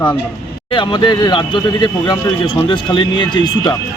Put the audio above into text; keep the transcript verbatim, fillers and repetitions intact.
আন্দোলন। আমাদের রাজ্য থেকে যে প্রোগ্রামটা দিয়েছে সন্দেশখালী নিয়ে যে ইস্যুটা।